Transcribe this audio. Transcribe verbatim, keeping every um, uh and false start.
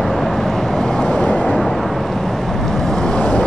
(no speech)